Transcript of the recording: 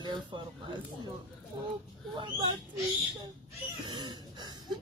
L'information. Pourquoi Baptiste?